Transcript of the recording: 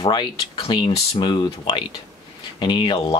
Bright, clean, smooth white. And you need a lot.